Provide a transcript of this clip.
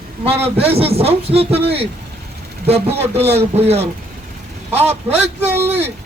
మన దేశ సంస్కృతిని దెబ్బకొట్టలేకపోయారు. ఆ ప్రయత్నాల్ని.